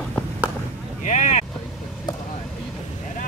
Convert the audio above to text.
Yeah. So you put two behind. Are you